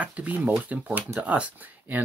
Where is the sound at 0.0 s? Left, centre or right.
Right.